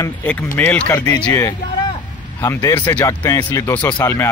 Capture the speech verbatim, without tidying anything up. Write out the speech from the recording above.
एक मेल कर दीजिए। हम देर से जागते हैं, इसलिए दो सौ साल में।